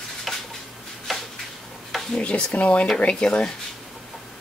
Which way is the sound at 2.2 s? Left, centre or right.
Left.